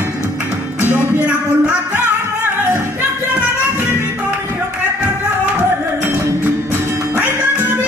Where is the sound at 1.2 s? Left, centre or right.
Centre.